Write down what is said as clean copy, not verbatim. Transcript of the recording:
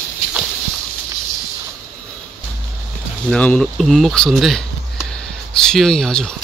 이 나무는 은목서인데 수형이 아주